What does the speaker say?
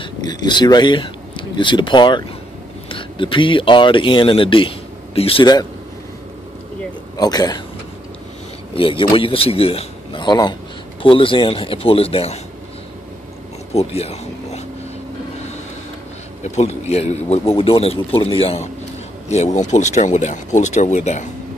You see right here? You see the park? The P, R, the N, and the D. Do you see that? Yeah. Okay. Yeah, get where you can see good. Now, hold on. Pull this in and pull this down. Pull, yeah. And pull, yeah, what we're doing is we're pulling the, yeah, we're going to pull the steering wheel down. Pull the steering wheel down.